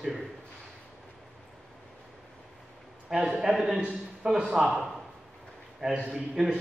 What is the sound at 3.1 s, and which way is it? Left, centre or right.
A man's voice, centre.